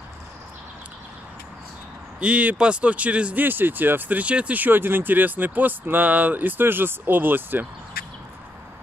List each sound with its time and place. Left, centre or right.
2.1 s speech: right
3.4 s speech: right